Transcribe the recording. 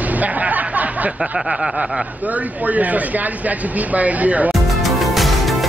34 years, so Scotty's got you beat by a year.